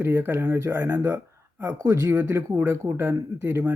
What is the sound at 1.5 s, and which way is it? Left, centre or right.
Speech, right.